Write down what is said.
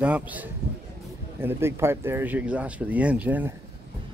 Dumps. And the big pipe there is your exhaust for the engine.